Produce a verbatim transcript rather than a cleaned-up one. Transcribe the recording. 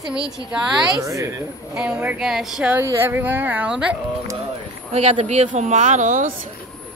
To meet you guys. And we're gonna show you everyone around a little bit. We got the beautiful models.